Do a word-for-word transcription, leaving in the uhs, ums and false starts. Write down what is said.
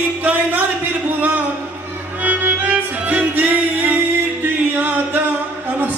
Qaynar bir bulaq, çətindir dünyada.